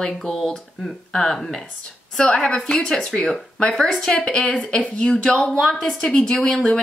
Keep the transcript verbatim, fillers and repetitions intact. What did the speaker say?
Gold uh, Mist. So I have a few tips for you. My first tip is if you don't want this to be dewy and luminous,